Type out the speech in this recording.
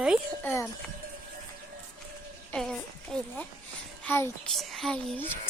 Öyle. Her yeri.